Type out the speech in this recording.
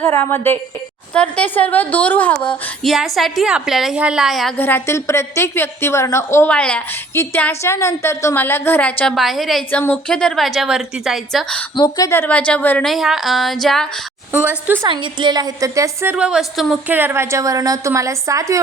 घरामध्ये, तर ते सर्व दूर व्हावं यासाठी आपल्याला ह्या लाया घरातील प्रत्येक व्यक्तीवरनं ओवाळल्या की त्याच्यानंतर तुम्हाला घराच्या बाहेर यायचं, मुख्य दरवाजावरती जायचं. मुख्य दरवाजावरनं ह्या ज्या वस्तू सांगितलेल्या आहेत तर त्या सर्व वस्तू मुख्य दरवाजावरनं तुम्हाला 7 वेळा.